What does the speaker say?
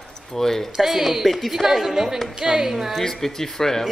Boy. That's mon petit frère, you guys are moving gay, man. He's petit frère.